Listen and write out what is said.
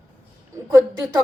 కొద్ది.